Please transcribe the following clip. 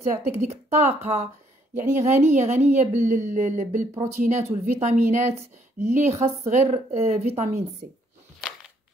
تعطيك ديك الطاقة، يعني غنية غنية بالبروتينات والفيتامينات اللي خاص غير vitamine C.